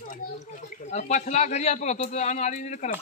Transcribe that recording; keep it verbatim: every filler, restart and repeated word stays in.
और पछला घड़िया पर तो अनारी नहीं करब।